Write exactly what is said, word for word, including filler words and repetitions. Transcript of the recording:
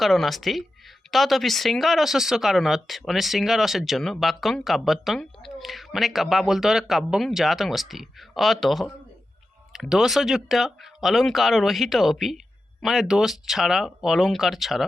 নাস্তি, তথাপি শৃঙ্গারসস্য কারণাৎ, মানে শৃঙ্গারসের জন্য বাক্যং কাব্যত্বং, মানে বা বলতে পারে কাব্যং জাতং অস্তি। অতঃ দোষযুক্ত অলঙ্কার রহিত অপি, মানে দোষ ছাড়া, অলঙ্কার ছাড়া।